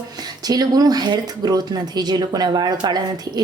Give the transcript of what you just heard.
જે લોકોનું health growth નથી, જે લોકોના વાળ કાળા નથી, એ.